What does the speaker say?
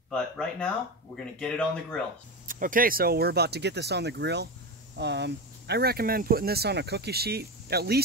But right now, we're gonna get it on the grill. Okay, so we're about to get this on the grill. I recommend putting this on a cookie sheet, at least.